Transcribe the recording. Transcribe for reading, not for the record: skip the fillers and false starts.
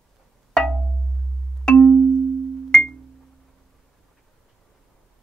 (no speech)